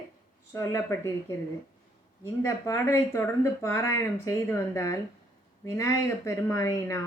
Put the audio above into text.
சொல்லப்பட்டிருக்கிறது. இந்த பாடலை தொடர்ந்து பாராயணம் செய்து வந்தால் விநாயக பெருமானை நாம்.